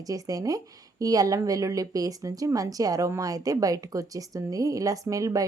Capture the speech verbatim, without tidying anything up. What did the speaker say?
చేస్తేనే ఈ అల్లం వెల్లుల్లి పేస్ట్ నుంచి మంచి అరోమా అయితే బయటకు వచ్చేస్తుంది. ఇలా స్మెల్ బయట.